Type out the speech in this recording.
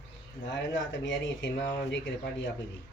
ના રે ના, તમે યાર સીમા દીકરી પાડી આપી હતી.